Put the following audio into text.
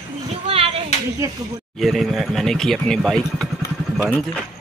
ये रही मैंने की अपनी बाइक बंद।